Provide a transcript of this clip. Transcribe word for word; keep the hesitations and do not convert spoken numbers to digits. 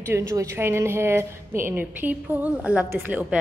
I do enjoy training here, meeting new people. I love this little bit.